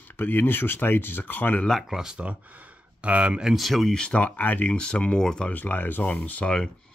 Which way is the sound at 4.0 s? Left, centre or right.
Left.